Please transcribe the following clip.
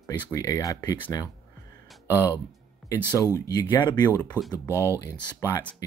Basically AI picks now. And so you got to be able to put the ball in spots.